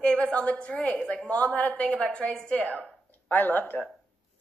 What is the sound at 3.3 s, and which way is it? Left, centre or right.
Speech, left.